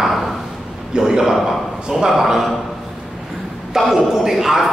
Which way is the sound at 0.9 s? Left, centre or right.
Centre.